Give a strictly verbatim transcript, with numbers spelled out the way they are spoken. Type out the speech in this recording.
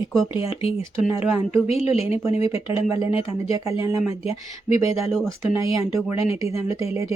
ఎక్కువ ప్రియారిటీ ఇస్తున్నారు అంటూ, వీళ్ళు లేనిపోనివి పెట్టడం వల్లనే తనుజ కళ్యాణ్ల మధ్య విభేదాలు వస్తున్నాయి అంటూ కూడా నెటిజన్లు తెలియజే.